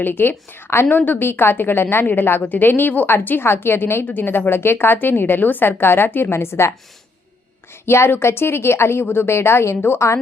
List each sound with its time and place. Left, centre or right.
0.0 s a woman's voice: left